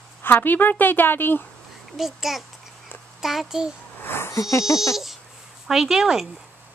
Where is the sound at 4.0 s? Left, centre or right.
Left.